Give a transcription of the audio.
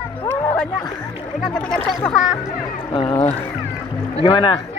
Oh, banyak ikan ketik-ketik tuh ha. Gimana?